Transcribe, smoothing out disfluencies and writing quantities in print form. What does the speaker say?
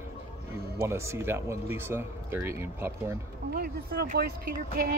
You want to see that one, Lisa? They're eating popcorn. Oh, look, this little boy's Peter Pan.